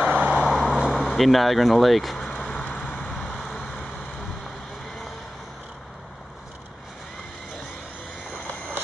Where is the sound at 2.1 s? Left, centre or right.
Centre.